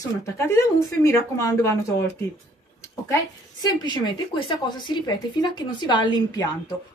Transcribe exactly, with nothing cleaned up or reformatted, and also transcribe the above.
Sono attaccati da muffe, mi raccomando, vanno tolti. Ok? Semplicemente questa cosa si ripete fino a che non si va all'impianto.